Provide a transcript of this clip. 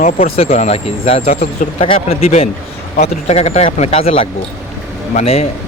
অপচয় করেন আর কি। যতটুকু টাকা আপনি দিবেন অতটুকু টাকা আপনার কাজে লাগবো, মানে।